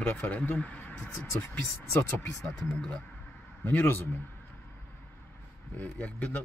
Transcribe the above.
Referendum? To co PiS na tym ugra? No nie rozumiem. Jakby no,